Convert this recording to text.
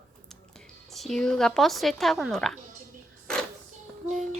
지우가 버스에 타고 놀아.